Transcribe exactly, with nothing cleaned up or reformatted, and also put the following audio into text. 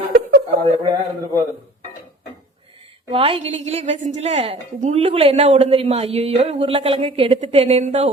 அது எப்படியா இருந்துட்டு போகுது. வாய் கிளி கிளி பேசுஞ்சுல உள்ளுக்குள்ள என்ன ஓடும் தெரியுமா? ஐயோ, உருளைக்கிழங்கு கெடுத்துட்டேனேன்னு தான்.